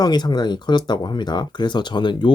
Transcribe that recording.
이 상당히 커졌다고 합니다. 그래서 저는 이